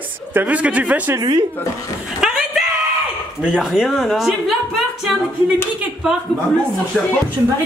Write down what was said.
T'as vu ce que tu fais chez lui? Arrêtez! Mais y a rien là. J'ai bien peur qu'il ait mis quelque part, que vous le sortiez. Je vais me barrer.